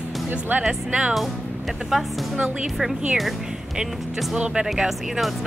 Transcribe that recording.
Just let us know that the bus is gonna leave from here and just a little bit ago, so even though it's